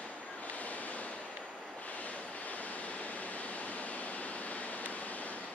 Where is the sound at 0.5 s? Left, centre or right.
Left.